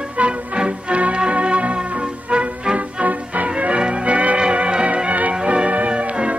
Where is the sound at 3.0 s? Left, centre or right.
Right.